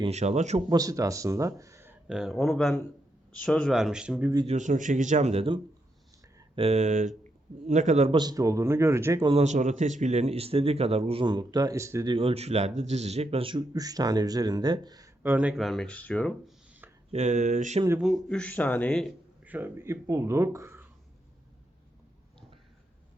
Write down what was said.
İnşallah. Çok basit aslında. Onu ben söz vermiştim. Bir videosunu çekeceğim dedim. Ne kadar basit olduğunu görecek. Ondan sonra tespihlerini istediği kadar uzunlukta, istediği ölçülerde dizecek. Ben şu 3 tane üzerinde örnek vermek istiyorum. Şimdi bu 3 taneyi şöyle bir ip bulduk.